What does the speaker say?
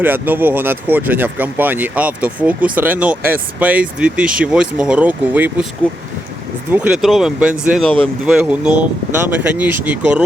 Огляд нового надходження в компанії «Автофокус» Renault Espace 2008 року випуску з двохлітровим бензиновим двигуном на механічній коробці.